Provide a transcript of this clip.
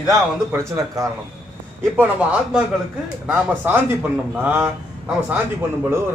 இதான் வந்து பிரச்சனை காரணம். இப்போ நம்ம ஆத்மாக்களுக்கு நாம் சாந்தி பண்ணோம்னா, நம்ம சாந்தி பண்ணும்பொழுது ஒரு